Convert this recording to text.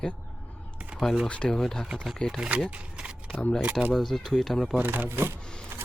Foil বক্সটা এভাবে ঢাকা থাকে এটা দিয়ে। তো আমরা এটা আপাতত থুই, এটা আমরা পরে ঢাকবো।